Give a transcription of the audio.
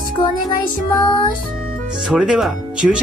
しくお願いします。それでは駐車。